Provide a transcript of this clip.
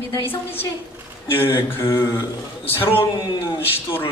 이성민 씨. 예, 그 새로운 시도를.